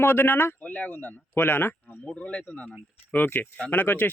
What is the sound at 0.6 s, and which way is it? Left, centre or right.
Speech, left.